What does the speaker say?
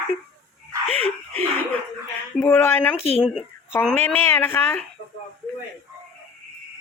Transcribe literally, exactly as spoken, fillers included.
บัวลอยน้ำขิงของแม่ๆนะคะ ประกอบด้วย